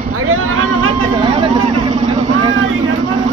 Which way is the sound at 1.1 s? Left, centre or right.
Centre.